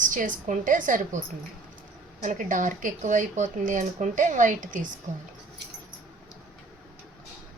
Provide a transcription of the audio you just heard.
చేసుకుంటే సరిపోతుంది. మనకి డార్క్ ఎక్కువ అయిపోతుంది అనుకుంటే వైట్ తీసుకోవాలి.